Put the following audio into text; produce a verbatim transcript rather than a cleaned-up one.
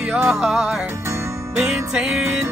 Your heart been tearing.